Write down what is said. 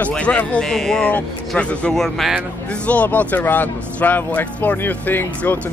Just travel the world. Travel the world, man. This is all about Erasmus. Travel, explore new things, go to